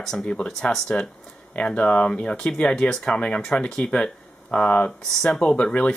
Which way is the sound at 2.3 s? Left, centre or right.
Centre.